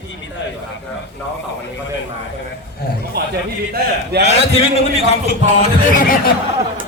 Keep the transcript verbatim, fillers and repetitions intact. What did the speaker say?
พี่ปีเตอร์อยู่ครับแล้วน้องสองคนนี้เขาเดินมาใช่ไหมผมขอเจอพี่ปีเตอร์ เดี๋ยวนะชีวิตมึงไม่มีความสุขพอใช่ไหม